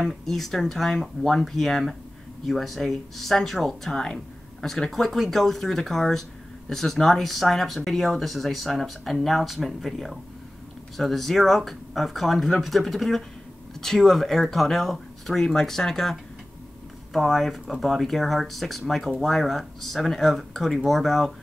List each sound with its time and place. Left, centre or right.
0.0 s speech: centre